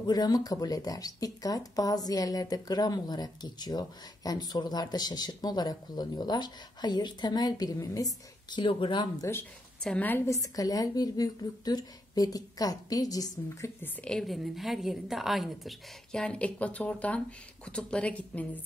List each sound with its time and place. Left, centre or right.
0.0 s speech: left
9.9 s speech: left
10.2 s a woman's voice: left
14.2 s a woman's voice: centre
16.1 s a woman's voice: centre